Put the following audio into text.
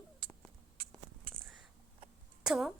Tamam.